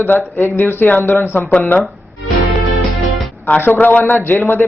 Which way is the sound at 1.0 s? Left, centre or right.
Left.